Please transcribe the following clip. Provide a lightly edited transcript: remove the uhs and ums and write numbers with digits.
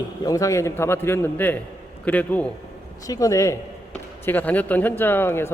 영상에 좀 담아 드렸는데, 그래도 최근에 제가 다녔던 현장에서.